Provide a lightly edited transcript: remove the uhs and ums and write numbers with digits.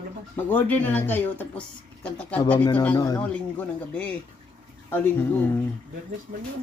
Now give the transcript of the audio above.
Mag-order na lang kayo tapos kanta-kanta Habang dito ng nanonood. ano, linggo ng gabi. O linggo. Bernes man yun.